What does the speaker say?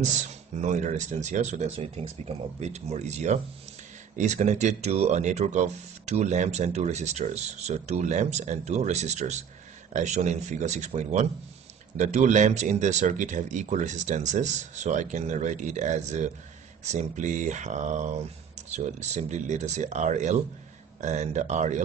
No resistance here, so that's why things become a bit more easier. Is connected to a network of two lamps and two resistors. So two lamps and two resistors, as shown in figure 6.1. The two lamps in the circuit have equal resistances, so I can write it as simply let us say RL and RL.